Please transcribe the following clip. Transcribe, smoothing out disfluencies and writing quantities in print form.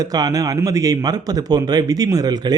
அனுமதியை மறுப்பது போன்ற விதிமீறல்களில்.